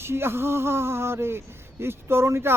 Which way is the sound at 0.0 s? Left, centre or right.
Right.